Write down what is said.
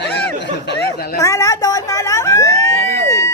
มาแล้วโดนมาแล้ว